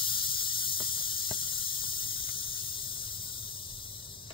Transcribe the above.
(no speech)